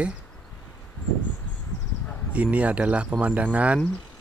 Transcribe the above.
Ini adalah pemandangan.